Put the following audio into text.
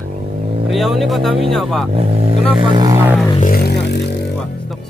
Riau ini kota minyak, Pak. Kenapa susah minyak di sini, Pak? Stok.